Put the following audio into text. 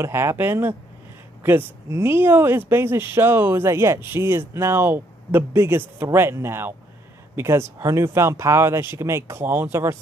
Happen, because Neo is basically shows that, yeah, she is now the biggest threat now, because her newfound power that she can make clones of